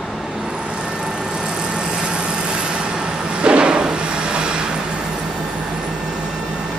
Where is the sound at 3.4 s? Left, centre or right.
Right.